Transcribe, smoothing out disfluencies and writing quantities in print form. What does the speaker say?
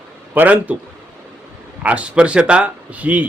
परंतु अस्पृश्यता ही.